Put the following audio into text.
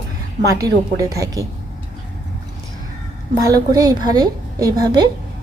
মাটির ওপরে থাকে। ভালো করে এইভাবে।